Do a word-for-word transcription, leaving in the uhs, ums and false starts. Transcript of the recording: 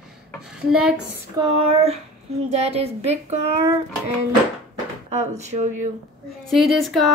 Lex car, that is big car, and I will show you. See this car?